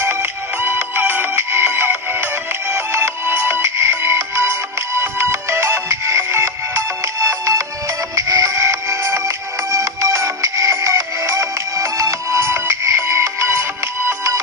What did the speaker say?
(no speech)